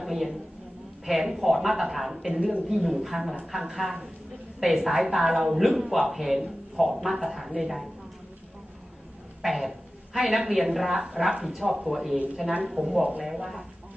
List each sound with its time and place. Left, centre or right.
0.0 s a woman's voice: centre
9.4 s a woman's voice: centre